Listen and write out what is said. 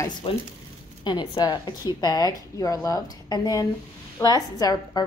Nice one. And it's a cute bag. You are loved. And then last is our